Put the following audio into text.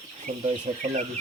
Sometimes I feel like.